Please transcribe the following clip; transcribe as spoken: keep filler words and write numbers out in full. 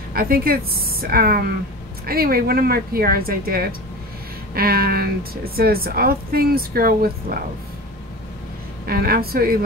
I think it's, um, anyway, one of my P Rs I did. And it says, all things grow with love. And absolutely